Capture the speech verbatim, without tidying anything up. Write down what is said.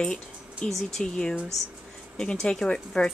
Easy to use. You can take it virtually.